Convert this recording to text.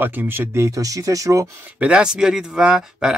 که می‌شه data sheet ش رو به دست بیارید و بر.